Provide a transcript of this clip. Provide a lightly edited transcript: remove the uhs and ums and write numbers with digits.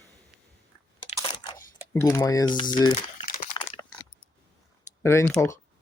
Guma jest z Rainhawk.